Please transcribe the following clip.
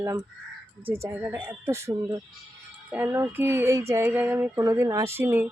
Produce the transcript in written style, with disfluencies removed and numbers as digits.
যে জায়গাটা এত সুন্দর, কেন কি এই জায়গায় আমি কোনোদিন আসিনি।